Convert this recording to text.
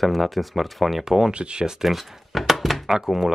Na tym smartfonie połączyć się z tym akumulatorem.